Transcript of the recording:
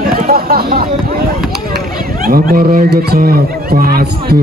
Number रहेको छ 5-2।